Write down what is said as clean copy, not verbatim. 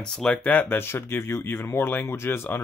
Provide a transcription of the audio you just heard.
And select that. That should give you even more languages under